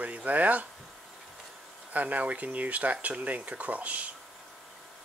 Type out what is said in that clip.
Already there, and now we can use that to link across.